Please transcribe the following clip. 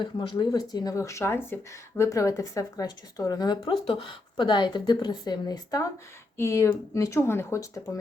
Можливостей, нових шансів виправити все в кращу сторону. Ви просто впадаєте в депресивний стан і нічого не хочете поміняти.